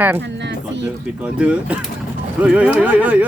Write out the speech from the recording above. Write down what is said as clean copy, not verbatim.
ฮันนา ปิดก่อนเถอะปิดก่อนเถอะเฮ้ยเฮ้ยเฮ้ยเฮ้ยเฮ้ย